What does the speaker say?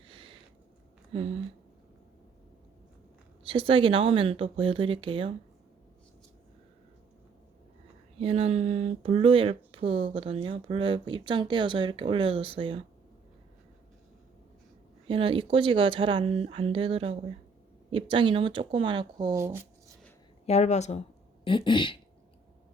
새싹이 나오면 또 보여드릴게요. 얘는 블루엘프거든요. 블루엘프 잎장 떼어서 이렇게 올려줬어요. 얘는 잎꽂이가 잘 안 되더라고요. 잎장이 너무 조그만하고 얇아서.